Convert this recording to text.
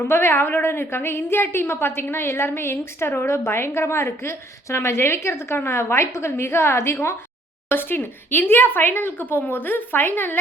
ரொம்பவே ஆவலோட இருக்காங்க. இந்தியா டீமை பார்த்தீங்கன்னா எல்லாருமே யங்ஸ்டரோட பயங்கரமாக இருக்குது. ஸோ நம்ம ஜெயிக்கிறதுக்கான வாய்ப்புகள் மிக அதிகம். கொஸ்டின், இந்தியா ஃபைனலுக்கு போகும்போது ஃபைனலில்